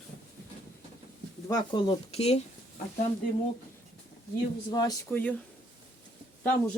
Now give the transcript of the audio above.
Два колобки, а там димок їв з Ваською. Там уже.